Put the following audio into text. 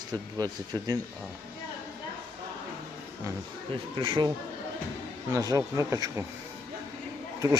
121А. Ага. То есть пришел, нажал кнопочку. Трошки.